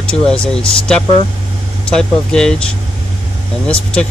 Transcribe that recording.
To as a stepper type of gauge, and this particular